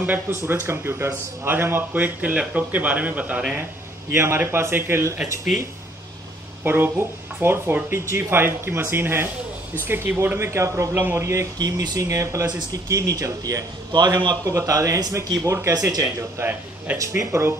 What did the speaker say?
Back to Suraj computers. आज हम आपको एक लैपटॉप के बारे में बता रहे हैं। ये हमारे पास एक HP ProBook 440 G5 की मशीन है। इसके कीबोर्ड में क्या प्रॉब्लम हो रही है, की मिसिंग है, प्लस इसकी की नहीं चलती है। तो आज हम आपको बता रहे हैं इसमें कीबोर्ड कैसे चेंज होता है। HP।